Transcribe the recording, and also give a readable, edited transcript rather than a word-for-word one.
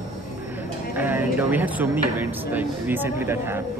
And we had so many events like recently that happened.